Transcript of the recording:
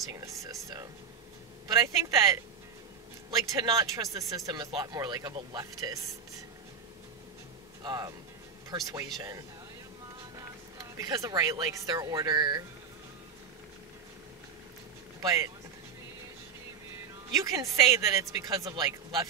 The system. But I think that, like, to not trust the system is a lot more like of a leftist persuasion. Because the right likes their order. But you can say that it's because of, like, left.